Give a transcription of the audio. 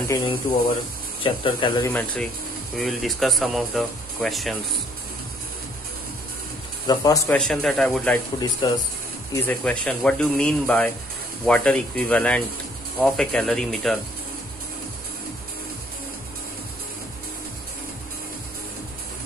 Continuing to our chapter calorimetry, we will discuss some of the questions. The first question that I would like to discuss is a question: what do you mean by water equivalent of a calorimeter?